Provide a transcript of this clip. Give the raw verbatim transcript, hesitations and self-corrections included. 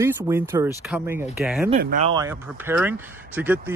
Winter is coming again, and now I am preparing to get the